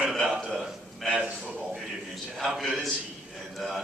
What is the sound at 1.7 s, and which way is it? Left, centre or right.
A man's voice, centre.